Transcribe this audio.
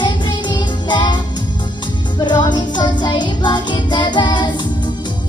Непримітне, промінь сонця і блакит небес.